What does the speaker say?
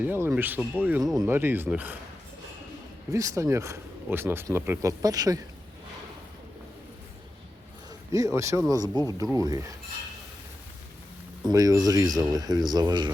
Стояли між собою, ну, на різних відстанях. Ось у нас, наприклад, перший. І ось у нас був другий. Ми його зрізали, він заважав.